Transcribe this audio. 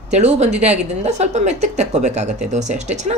ತೆಳು ಬಂದಿದೆ ಆಗಿದ್ದರಿಂದ ಸ್ವಲ್ಪ ಮೆತ್ತಗೆ ತಕ್ಕೋಬೇಕಾಗತ್ತೆ ದೋಸೆ ಅಷ್ಟೇ. ಚೆನ್ನಾಗಿ.